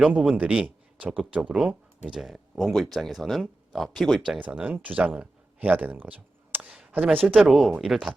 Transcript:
이런 부분들이 적극적으로 이제 원고 입장에서는, 피고 입장에서는 주장을 해야 되는 거죠. 하지만 실제로 이를